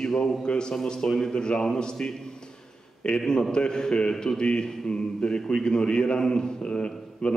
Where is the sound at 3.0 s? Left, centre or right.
Left.